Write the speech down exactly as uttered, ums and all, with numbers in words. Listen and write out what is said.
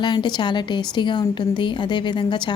అంటే చాలా టేస్టీగా ఉంటుంది. అదేవిధంగా.